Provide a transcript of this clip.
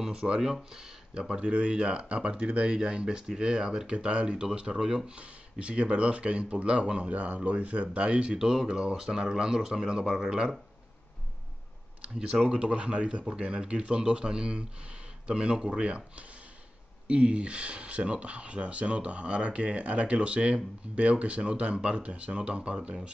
Un usuario y a partir de ahí ya investigué a ver qué tal y todo este rollo. Y sí que es verdad que hay input lag, bueno, ya lo dice DICE y todo, que lo están arreglando, lo están mirando para arreglar. Y es algo que toca las narices porque en el Killzone 2 también ocurría. Y se nota, o sea, se nota. Ahora que lo sé, veo que se nota en parte, se nota en parte. O